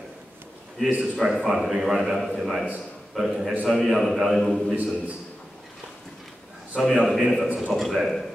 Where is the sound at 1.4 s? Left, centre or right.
Centre.